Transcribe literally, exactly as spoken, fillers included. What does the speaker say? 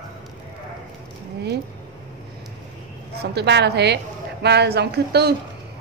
Đấy. Dòng thứ ba là thế. Và dòng thứ tư.